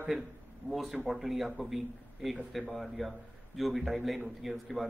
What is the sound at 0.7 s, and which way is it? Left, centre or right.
A man's voice, centre.